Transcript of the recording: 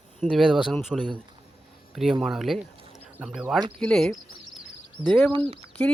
இந்த வேதவசனம் சொல்கிறது. பிரியமானவர்களே, நம்முடைய வாழ்க்கையிலே தேவன்.